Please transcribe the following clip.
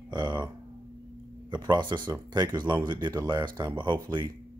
The process will take as long as it did the last time, but hopefully